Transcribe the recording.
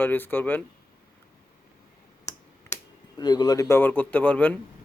Use করবেন, রেগুলারই ব্যবহার করতে পারবেন।